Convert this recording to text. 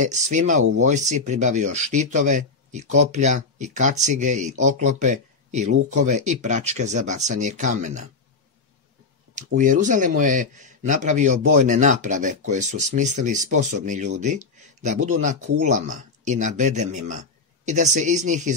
Svima u vojsci pribavio štitove i koplja i kacige i oklope i lukove i pračke za bacanje kamena. U Jeruzalemu je napravio bojne naprave koje su smislili sposobni ljudi da budu na kulama i na bedemima i da se iz njih.